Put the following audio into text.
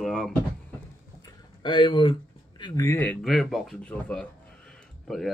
It was, yeah, great boxing so far. But yeah.